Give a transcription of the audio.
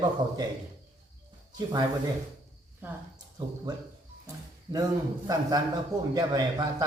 บ่เข้าใจ ชิบหายบ่ได้ ค่ะ ทุกข์เบิด ค่ะ หนึ่ง ตั้งศาลพระภูมิ อย่าไปให้พระตั